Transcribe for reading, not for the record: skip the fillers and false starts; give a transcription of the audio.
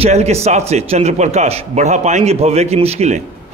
चहल के साथ से चंद्रप्रकाश बढ़ा पाएंगे भव्य की मुश्किलें।